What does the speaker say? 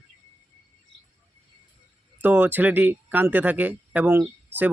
তো ছেলেটি কাঁদতে থাকে এবং সে।